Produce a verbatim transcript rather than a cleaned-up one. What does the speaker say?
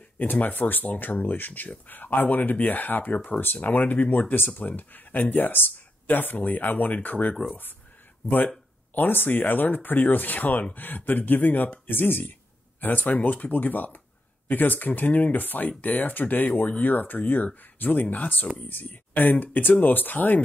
Into my first long-term relationship. I wanted to be a happier person. I wanted to be more disciplined. And yes, definitely I wanted career growth. But honestly, I learned pretty early on that giving up is easy. And that's why most people give up. Because continuing to fight day after day or year after year is really not so easy. And it's in those times